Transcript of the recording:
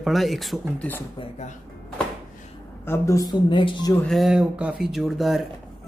पड़ा 129 रुपये का। अब दोस्तों नेक्स्ट जो है वो काफ़ी ज़ोरदार।